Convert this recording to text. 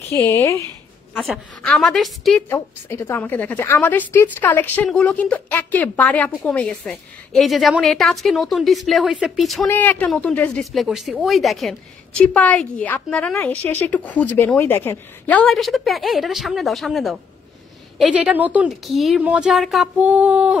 ওকে, আচ্ছা, আমাদের স্টিচ, ও এটা তো আমাকে দেখা যায়, আমাদের স্টিচ কালেকশন গুলো কিন্তু একেবারে আপু কমে গেছে। এই যে যেমন এটা আজকে নতুন ডিসপ্লে হয়েছে, পিছনে একটা নতুন ড্রেস ডিসপ্লে করছি, ওই দেখেন চিপায় গিয়ে আপনারা না এসে এসে একটু খুঁজবেন, ওই দেখেন ইয়াল্লা, এটার সাথে এটা সামনে দাও, সামনে দাও। এই যে এটা নতুন, কি মজার কাপড়।